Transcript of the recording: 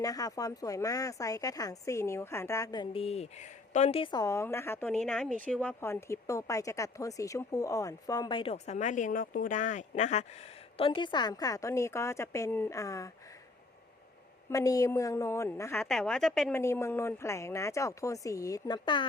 นะคะ ฟอร์มสวยมากไซส์กระถาง 4 นิ้วค่ะรากเดินดี ต้นที่2นะคะ ตัวนี้นะมีชื่อว่าพรทิพย์โตไปจะกัดโทนสีชมพูอ่อน ฟอร์มใบดกสามารถเลี้ยงนอกตู้ได้นะคะ ต้นที่ 3 ค่ะ ต้นนี้ก็จะเป็น มณีเมืองนนท์นะคะ แต่ว่าจะเป็นมณีเมืองนนท์แผลงนะ จะออกโทนสีน้ำตา